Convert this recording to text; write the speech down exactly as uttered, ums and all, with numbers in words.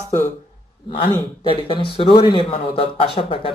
असतं आणि त्या ठिकाणी सरोवरे निर्माण होतात. अशा प्रकारे.